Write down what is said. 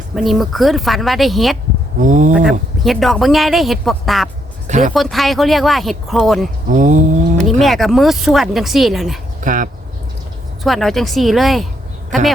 มันนี้เมื่อคืนฝันว่าได้เห็ด โอ้ เห็ดดอกบางไงได้เห็ดปวกตาบ ครับ หรือคนไทยเขาเรียกว่าเห็ดโคลน โอ้ วันนี้แม่กับมือส่วนจังซี่แล้วเนี่ย ครับ ส่วนเอาจังซี่เลย ถ้าแม่